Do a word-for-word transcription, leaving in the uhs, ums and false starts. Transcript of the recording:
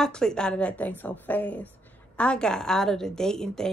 I clicked out of that thing so fast. I got out of the dating thing.